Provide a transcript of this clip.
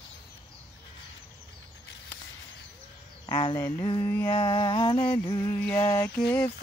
Alleluia, alleluia, give